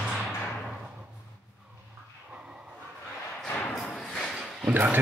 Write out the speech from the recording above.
Und da hat